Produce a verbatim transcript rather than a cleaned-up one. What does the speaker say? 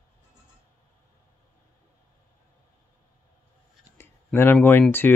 And then I'm going to